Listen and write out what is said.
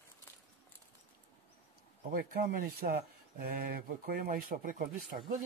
Ovo je kamenica koja ima isto preko 200 godina.